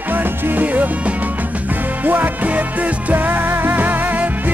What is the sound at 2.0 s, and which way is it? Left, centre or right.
Music, right.